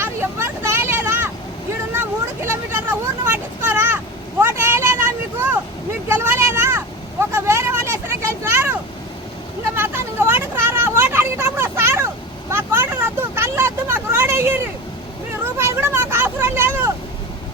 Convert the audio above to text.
ఎవ్వరికి దయలేదా? ఈడున్న 3 కిలోమీటర్ల ఊరిని పట్టించుకోరా? ఓటు వేయలేదా మీకు? మీరు గెలవలేదా? ఒక వేరే వాళ్ళు వేసిన గెలిచినారు. ఇంకా మొత్తం ఇంకా ఓటుకు రారా? ఓటు అడిగేటప్పుడు వస్తారు. మా కోటలు వద్దు, కళ్ళు వద్దు, మాకు రోడ్ వెయ్యిర్రి. మీ రూపాయి కూడా మాకు అవసరం లేదు.